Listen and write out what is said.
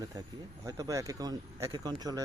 থাকি। হয়তো বা এক এক অঞ্চলে।